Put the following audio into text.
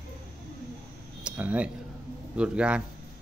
Đấy, ruột gan.